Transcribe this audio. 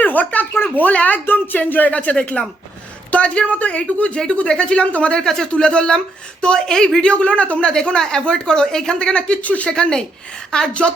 হঠাৎ করে ভোল একদম চেঞ্জ হয়ে গেছে দেখলাম। তো আজকের মতো এইটুকু, যেটুকু দেখেছিলাম তোমাদের কাছে তুলে ধরলাম। তো এই ভিডিওগুলো না তোমরা দেখো না, অ্যাভয়েড করো, এইখান থেকে না কিচ্ছু শেখার নেই। আর যত